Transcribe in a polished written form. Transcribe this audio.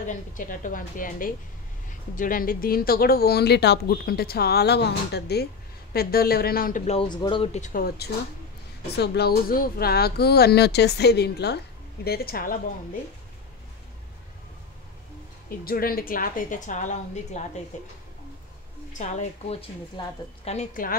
కనిపించేటట్టు పంపించండి. చూడండి, దీంతో కూడా ఓన్లీ టాప్ కుట్టుకుంటే చాలా బాగుంటుంది. పెద్దోళ్ళు ఎవరైనా ఉంటే బ్లౌజ్ కూడా కుట్టించుకోవచ్చు. So blouse, frock అన్నీ వచ్చేస్తాయి దీంట్లో. ఇదైతే చాలా బాగుంది. ఇది చూడండి, క్లాత్ అయితే చాలా ఉంది. క్లాత్ అయితే చాలా ఎక్కువ వచ్చింది క్లాత్, కానీ క్లాత్.